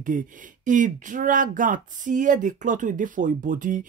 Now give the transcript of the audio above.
Girl. E drag am tear the cloth wey dey for e body.